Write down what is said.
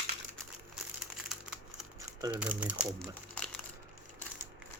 คัตเตอร์เริ่มไม่คมละ